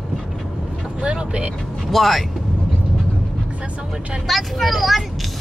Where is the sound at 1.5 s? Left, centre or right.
Centre.